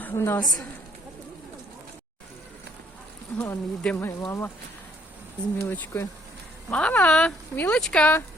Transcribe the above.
У нас. Вон йде моя мама з Мілочкою. Мама, Мілочка!